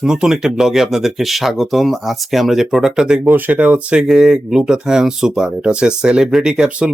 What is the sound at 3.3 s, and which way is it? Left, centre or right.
Speech, centre.